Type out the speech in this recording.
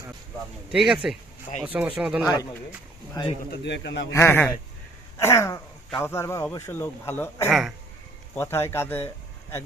ঠিক আছে, অসংখ্য অসংখ্য ধন্যবাদ। ভাই, কথা দুই একটা না। হ্যাঁ। কাউসার ভাই অবশ্য লোক ভালো, কথায় কাজে।